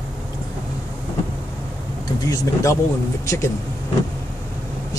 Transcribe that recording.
Confused McDouble and McChicken.